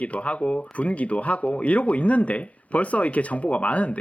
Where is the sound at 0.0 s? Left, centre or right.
Left.